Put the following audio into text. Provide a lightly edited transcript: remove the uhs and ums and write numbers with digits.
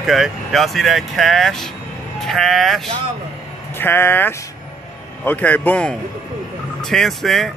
Okay, you all see that cash? Cash. Cash. Okay, boom. 10 cent.